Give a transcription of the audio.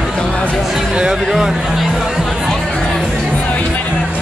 Hey, how's it going?